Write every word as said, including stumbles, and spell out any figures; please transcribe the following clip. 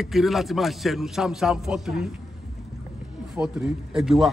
Kékeré láti máa ṣẹnu ṣámṣám four three four three ẹgbẹ́ wa.